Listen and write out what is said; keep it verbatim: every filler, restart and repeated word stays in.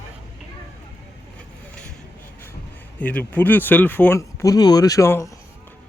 இது புது செல்ஃபோன், புது வருஷம்.